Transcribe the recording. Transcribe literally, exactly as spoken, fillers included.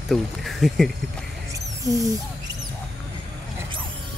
ទូច។